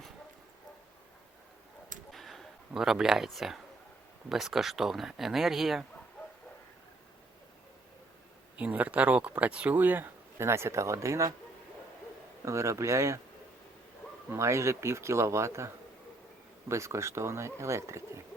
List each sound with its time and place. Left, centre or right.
2.1 s a sound: centre
3.2 s speech: centre
8.5 s speech: right
10.3 s speech: right
12.5 s speech: right
14.3 s speech: right